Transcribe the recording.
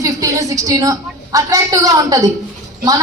15, 16 attractive గా ఉంటది. మన.